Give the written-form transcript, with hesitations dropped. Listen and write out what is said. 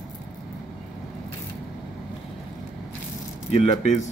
ये लैपिज।